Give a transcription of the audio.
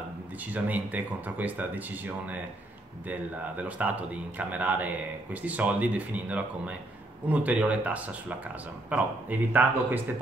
Decisamente contro questa decisione dello Stato di incamerare questi soldi, definendola come un'ulteriore tassa sulla casa. Però evitando queste